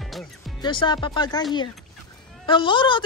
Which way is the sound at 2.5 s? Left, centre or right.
Centre.